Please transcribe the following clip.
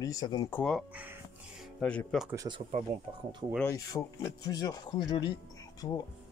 Ça donne quoi? Là, j'ai peur que ça soit pas bon par contre. Ou alors il faut mettre plusieurs couches de lit pour.